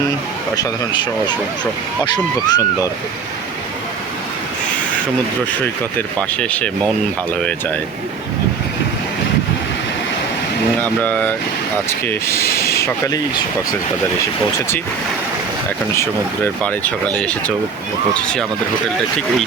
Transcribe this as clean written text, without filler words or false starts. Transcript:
অসাধারণ, অসম্ভব সুন্দর সমুদ্র সৈকতের পাশে এসে মন ভালো হয়ে যায়। আমরা আজকে সকালেই কক্সবাজারে এসে পৌঁছেছি। এখন সমুদ্রের পাড়ে সকালে এসে পৌঁছেছি। আমাদের হোটেলটা ঠিক এই।